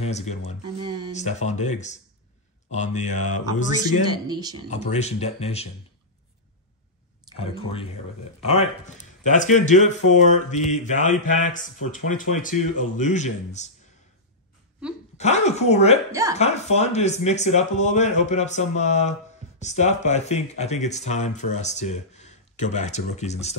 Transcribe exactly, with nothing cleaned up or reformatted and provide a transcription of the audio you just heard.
Is a good one. And then Stefon Diggs on the, uh, what was this Operation again? Detonation. Operation Detonation. Had a Corey hair with it. All right. That's gonna do it for the value packs for twenty twenty-two Illusions. Hmm? Kind of a cool rip. Yeah. Kind of fun to just mix it up a little bit, open up some uh, stuff. But I think, I think it's time for us to go back to rookies and stuff.